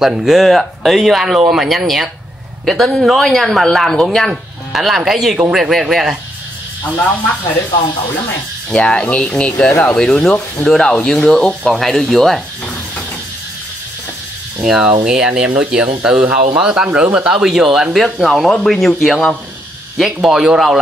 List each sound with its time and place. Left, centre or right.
0.2 s speech: centre
8.6 s speech: centre
14.9 s speech: centre
20.0 s speech: centre